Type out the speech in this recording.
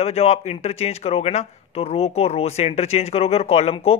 जब आप इंटरचेंज करोगे ना तो रो को रो से इंटरचेंज करोगे और कॉलम को।